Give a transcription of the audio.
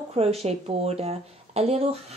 Crochet border, a little